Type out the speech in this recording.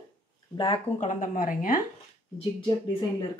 பிளாக்கும் கலந்த மாதிரிங்க. Zig jug டிசைனில்.